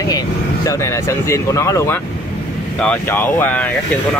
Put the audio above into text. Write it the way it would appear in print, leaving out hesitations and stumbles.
Sơn này là sơn zin của nó luôn á. Rồi chỗ gác chân của nó.